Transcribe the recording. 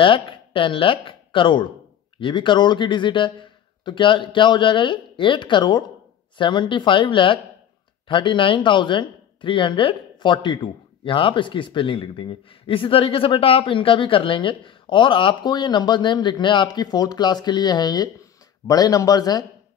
लाख, 10 लाख, करोड़, ये भी करोड़ की डिजिट है, तो क्या क्या हो जाएगा ये 8,75,39,342। यहाँ आप इसकी स्पेलिंग लिख देंगे। इसी तरीके से बेटा आप इनका भी कर लेंगे। और आपको ये नंबर नेम लिखने हैं, आपकी फोर्थ क्लास के लिए हैं, ये बड़े नंबर्स हैं।